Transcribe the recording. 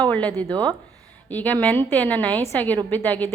ಒಳ್ಳೆಯದಿದು. ಈಗ ಮೆಂತೆಯನ್ನು ನೈಸಾಗಿ ರುಬ್ಬಿದ್ದಾಗಿದೆ.